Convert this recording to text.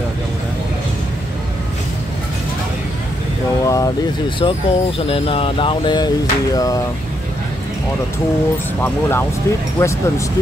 So this is circles, and then down there is the all the tours, Phạm Ngũ Lão Street, Western Street.